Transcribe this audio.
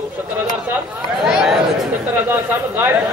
70,000 سال، 70,000 سال غائب۔